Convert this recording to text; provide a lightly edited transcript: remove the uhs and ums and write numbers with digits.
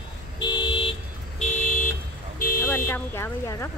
Ở bên trong chợ bây giờ rất